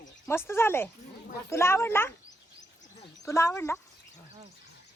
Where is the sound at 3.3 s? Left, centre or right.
Centre.